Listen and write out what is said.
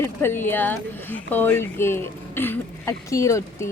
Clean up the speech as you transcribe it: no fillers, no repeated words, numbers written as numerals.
ಪಲ್ಯ, ಹೋಳಿಗೆ, ಅಕ್ಕಿ ರೊಟ್ಟಿ.